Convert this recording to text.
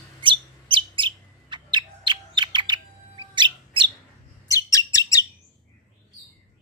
(no speech)